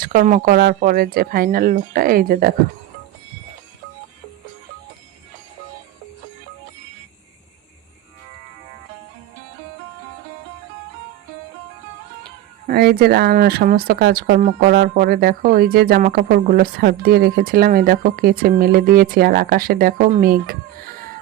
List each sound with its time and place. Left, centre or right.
0.0 s speech: right
12.6 s speech: right